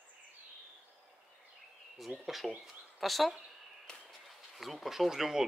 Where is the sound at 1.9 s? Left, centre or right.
Centre.